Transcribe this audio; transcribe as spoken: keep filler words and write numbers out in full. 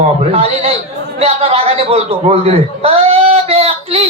बापरे. आली नाही, मी आता रागाने बोलतो. बोल दिले. अ, बेकली.